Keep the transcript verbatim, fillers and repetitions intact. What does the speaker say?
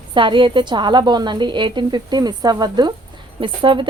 శారీ అయితే చాలా బాగుందండి. Eighteen fifty, miss అవ్వద్దు. మిస్ అవ్వితే.